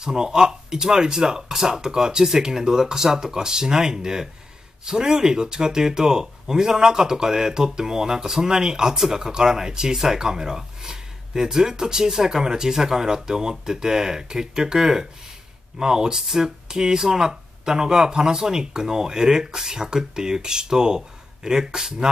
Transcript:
あ、101だ、カシャとか、中正記念堂だ、カシャとかしないんで、それよりどっちかっていうと、お店の中とかで撮ってもなんかそんなに圧がかからない小さいカメラ。で、ずっと小さいカメラ、小さいカメラって思ってて、結局、まあ落ち着きそうになったのがパナソニックの LX100 っていう機種と LX9。